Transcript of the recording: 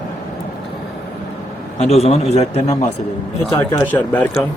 Hadi o zaman özelliklerinden bahsedelim. Evet arkadaşlar, Berkan.